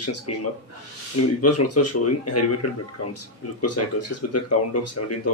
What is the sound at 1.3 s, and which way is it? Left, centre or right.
Speech, left.